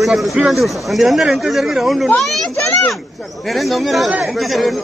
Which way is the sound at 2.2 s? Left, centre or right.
Centre.